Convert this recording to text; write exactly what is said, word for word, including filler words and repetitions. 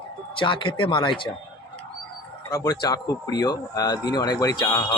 চা খেতে মালাই চা। বরাবর চা খুব প্রিয়, দিনে অনেকবারই চা।